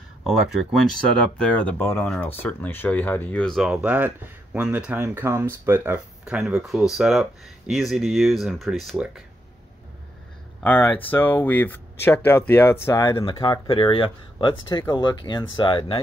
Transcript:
Electric winch setup there. The boat owner will certainly show you how to use all that when the time comes, but a kind of a cool setup, easy to use and pretty slick. All right, so we've checked out the outside and the cockpit area. Let's take a look inside.